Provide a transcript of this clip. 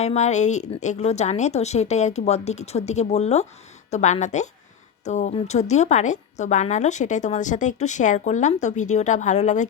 মার এগুলো জানে, তো সেটাই আর কি বদ্দিকে ছদ্দিকে বললো তো বানাতে, তো ছদ্দিও পারে, তো বানালো, সেটাই তোমাদের সাথে একটু শেয়ার করলাম। তো ভিডিওটা ভালো লাগলে।